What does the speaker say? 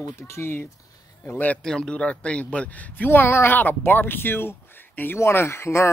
With the kids and let them do their thing. But if you want to learn how to barbecue and you want to learn